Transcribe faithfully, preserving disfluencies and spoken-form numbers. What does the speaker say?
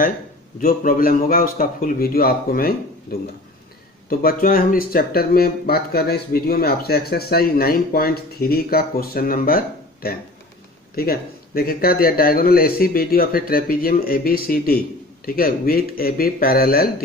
है, जो प्रॉब्लम होगा उसका फुल वीडियो आपको मैं दूंगा। तो बच्चों हम इस चैप्टर में बात कर रहे हैं इस वीडियो में आपसे exercise nine point three का question number ten, ठीक है। देखिए क्या दिया, diagonal A C B D of a trapezium A B C D, ठीक है, with A B parallel.